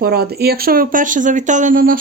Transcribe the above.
Поради. І якщо ви вперше завітали на наш